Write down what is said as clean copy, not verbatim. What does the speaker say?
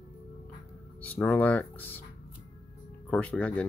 Snorlax. Of course, we got